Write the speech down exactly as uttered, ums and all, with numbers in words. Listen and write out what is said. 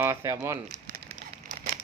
แซลมอน